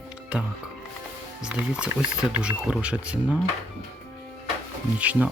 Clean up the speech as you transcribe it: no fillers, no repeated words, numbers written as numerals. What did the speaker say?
Так, здається, ось це дуже хороша ціна. Нічна.